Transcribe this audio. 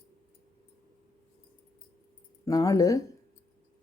4.